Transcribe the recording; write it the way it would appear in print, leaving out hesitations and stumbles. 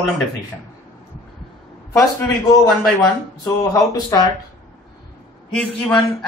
Problem definition. First we will go one by one. So how to start? He is given.